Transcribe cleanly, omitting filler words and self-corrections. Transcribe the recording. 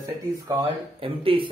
Set is called empty.